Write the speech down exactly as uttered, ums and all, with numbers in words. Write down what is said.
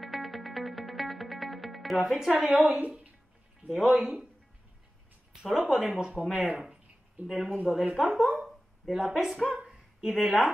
Pero a fecha de hoy, de hoy, solo podemos comer del mundo del campo, de la pesca y de la